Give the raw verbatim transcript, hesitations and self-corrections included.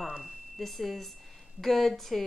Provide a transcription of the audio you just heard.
This is good to